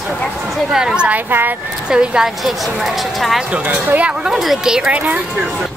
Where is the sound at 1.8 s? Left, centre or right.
Centre.